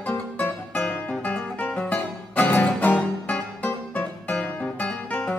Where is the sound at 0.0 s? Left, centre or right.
Left.